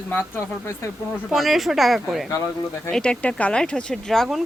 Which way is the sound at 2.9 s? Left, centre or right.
Centre.